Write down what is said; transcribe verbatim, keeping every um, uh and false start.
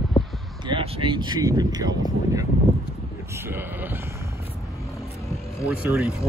Gas ain't cheap in California. It's uh, four thirty-four.